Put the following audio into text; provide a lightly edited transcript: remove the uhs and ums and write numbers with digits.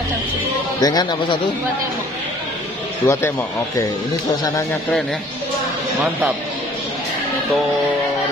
Dengan apa satu? Dua temo. Dua temo. Oke, ini suasananya keren ya. Mantap. Tuh.